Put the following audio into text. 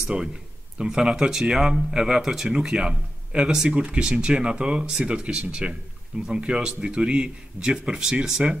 Ekzistojnë. Domethënë ato që janë edhe ato që nuk janë. Edhe sikur të kishin qenë ato, si do të kishin qenë. Domethënë kjo është dituri gjithëpërfshirëse.